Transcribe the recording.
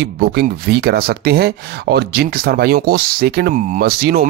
Booking भी करा सकते हैं। और जिन किसान भाइयों को सेकंड मशीनों